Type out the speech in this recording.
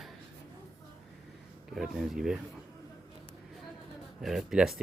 Gördüğünüz gibi. Evet, plastik.